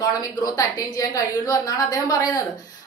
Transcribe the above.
Economic growth attain ചെയ്യാൻ കഴിയുള്ളൂ എന്നാണ് അദ്ദേഹം പറയുന്നത്.